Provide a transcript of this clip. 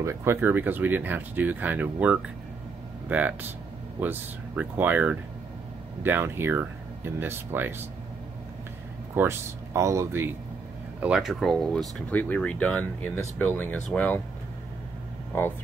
Bit quicker because we didn't have to do the kind of work that was required down here in this place. Of course, all of the electrical was completely redone in this building as well. All